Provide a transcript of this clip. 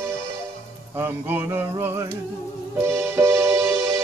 I'm gonna ride.